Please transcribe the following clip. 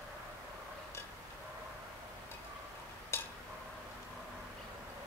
(no speech)